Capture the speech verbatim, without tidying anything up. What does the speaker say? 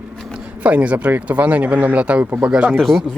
Fajnie zaprojektowane, nie będą latały po bagażniku. Tak, też.